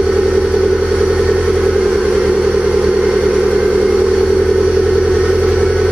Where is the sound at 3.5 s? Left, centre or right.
Right.